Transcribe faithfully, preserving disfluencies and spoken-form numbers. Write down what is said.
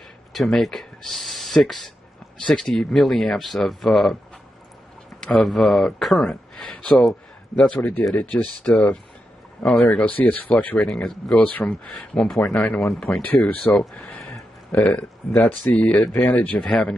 to make six, sixty milliamps of, uh, of, uh, current. So that's what it did. It just, uh, oh, there you go. See, it's fluctuating. It goes from one point nine to one point two. So, uh, that's the advantage of having